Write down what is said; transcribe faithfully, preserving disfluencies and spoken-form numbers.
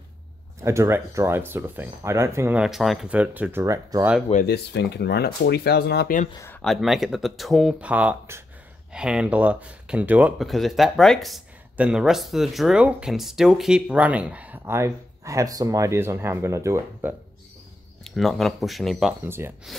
A direct drive sort of thing. I don't think I'm gonna try and convert it to direct drive where this thing can run at forty thousand R P M. I'd make it that the tool part handler can do it, because if that breaks, then the rest of the drill can still keep running. I have some ideas on how I'm gonna do it, but I'm not gonna push any buttons yet.